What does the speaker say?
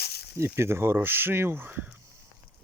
І підгорошив.